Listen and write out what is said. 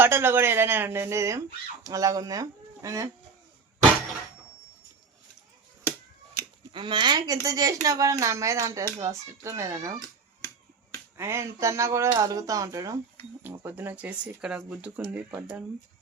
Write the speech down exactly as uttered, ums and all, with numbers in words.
హోటల్లో కూడా ఇలానే ఉండేది, అలాగుంది. అదే మా ఆయనకి ఎంత చేసినా కూడా నా మీద అంటే అసలు అసలు ఇష్టం లేదను. ఆయన ఎంత అన్నా కూడా అలుగుతూ ఉంటాడు. పొద్దున వచ్చేసి ఇక్కడ గుద్దుకుంది పడ్డాను.